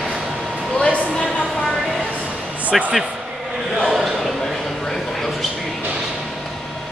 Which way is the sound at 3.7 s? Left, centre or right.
Centre.